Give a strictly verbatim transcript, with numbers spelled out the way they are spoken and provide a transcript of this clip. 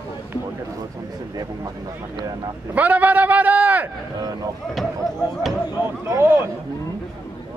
Volker, du sollst noch ein bisschen Werbung machen, dass nachher nach dem Weiter, weiter, weiter! Äh, noch. Los, los, los!